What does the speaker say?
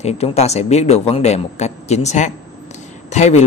Thì chúng ta sẽ biết được vấn đề một cách chính xác. Thay vì.